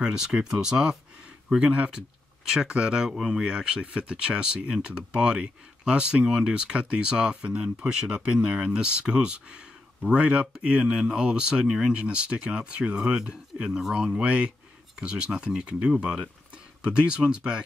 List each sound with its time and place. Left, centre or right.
0.0 s speech: centre
3.4 s speech: centre
6.5 s speech: right
13.7 s speech: centre
13.9 s speech: centre